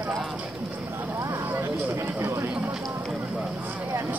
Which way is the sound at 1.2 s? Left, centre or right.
Right.